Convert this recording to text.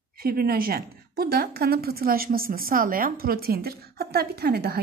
Fibrinojen. Bu da kanın pıhtılaşmasını sağlayan proteindir. Hatta bir tane daha